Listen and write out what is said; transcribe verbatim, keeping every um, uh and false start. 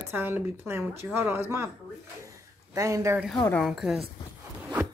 Time to be playing with you. Hold on, is my thing dirty? Hold on, cause.